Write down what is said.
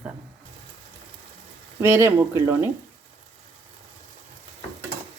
వేరే మూకిళ్ళలోని.